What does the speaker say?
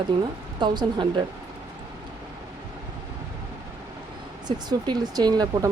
பார்த்தீங்கன்னா 1100. 650 செயினில் போட்ட.